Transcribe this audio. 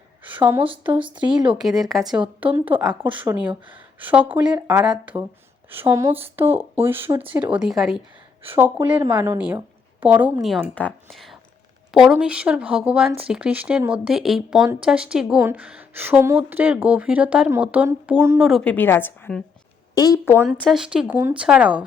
সমস্ত স্ত্রী লোকেদের কাছে অত্যন্ত আকর্ষণীয়, সকলের আরাধ্য, সমস্ত ঐশ্বর্যের অধিকারী, সকলের মাননীয়, পরম নিয়ন্তা। পরমেশ্বর ভগবান শ্রীকৃষ্ণের মধ্যে এই 50টি গুণ সমুদ্রের গভীরতার মতন পূর্ণরূপে বিরাজমান। এই 50টি গুণ ছাড়াও।